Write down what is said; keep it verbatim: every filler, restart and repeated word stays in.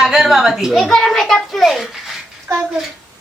कर बाबा ती. हे गरम आहे, तापलंय. काय करू?